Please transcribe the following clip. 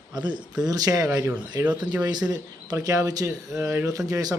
അത് തീർച്ചയായ കാര്യമാണ്. 75 വയസ്സിൽ പ്രഖ്യാപിച്ച് 75 വയസ്സ്.